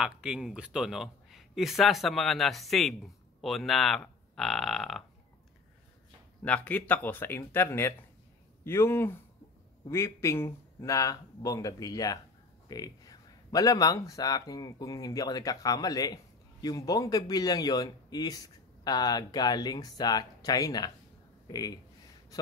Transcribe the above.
Aking gusto, no? Isa sa mga na-save o nakita ko sa internet, yung weeping na bougainvillea. Okay. Malamang sa aking, kung hindi ako nagkakamali, yung bougainvillea yon is galing sa China. Okay.